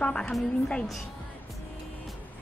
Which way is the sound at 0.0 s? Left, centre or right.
Centre.